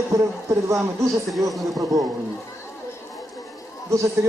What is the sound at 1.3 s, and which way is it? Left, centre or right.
Speech, centre.